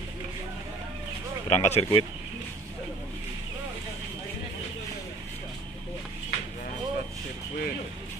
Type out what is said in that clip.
Berangkat sirkuit. Berangkat sirkuit.